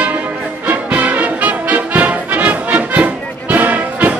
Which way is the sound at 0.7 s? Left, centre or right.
Right.